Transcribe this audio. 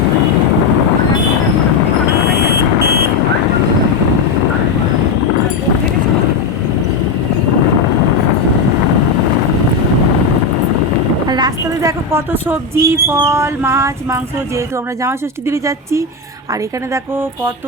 আর রাস্তাতে দেখো কত সবজি, ফল, মাছ, মাংস, যেহেতু আমরা জামাই ষষ্ঠীর দিনে যাচ্ছি। আর এখানে দেখো কত।